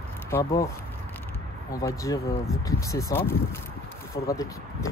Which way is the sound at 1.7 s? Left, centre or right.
Centre.